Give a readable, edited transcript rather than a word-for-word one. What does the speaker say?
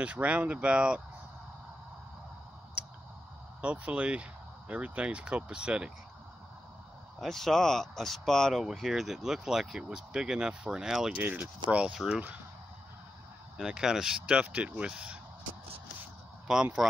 This roundabout, hopefully everything's copasetic. I saw a spot over here that looked like it was big enough for an alligator to crawl through, and I kind of stuffed it with palm frond.